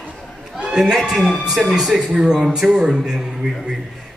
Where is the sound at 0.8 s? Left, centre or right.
Centre.